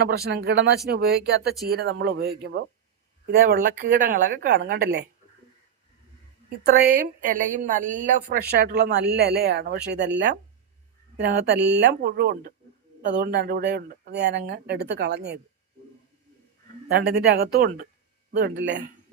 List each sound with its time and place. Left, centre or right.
0.3 s a woman's voice: right
6.7 s a woman's voice: right
16.9 s a woman's voice: right